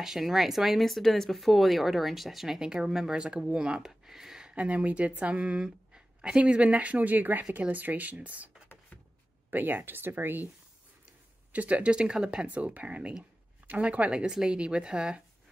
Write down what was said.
Session, right? So I must have done this before the Orange session, I think. I remember as like a warm-up. And then we did some, I think these were National Geographic illustrations. But yeah, just a very, just in colored pencil, apparently. I quite like this lady with her